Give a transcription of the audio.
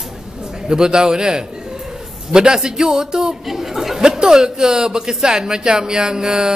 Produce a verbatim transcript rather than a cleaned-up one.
dua puluh tahun ya. Bedak sejuk tu betul ke berkesan macam yang uh,